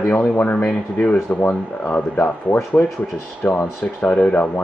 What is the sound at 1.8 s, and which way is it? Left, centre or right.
Speech, left.